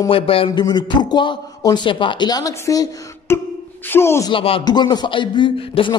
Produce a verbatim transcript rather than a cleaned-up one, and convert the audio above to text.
Mooy Bayern de Munich. Pourquoi? On ne sait pas. Il a nag fait toute chose là-bas, dugal na fa ay but, def na.